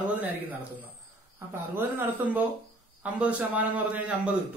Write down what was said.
60-നായിരിക്കും നടത്തുന്നത്. അപ്പൊ 60-ന് നടത്തുമ്പോൾ 50% എന്ന് പറഞ്ഞു കഴിഞ്ഞാൽ 50 കിട്ടും.